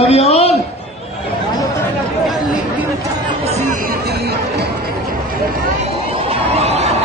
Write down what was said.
Love you all.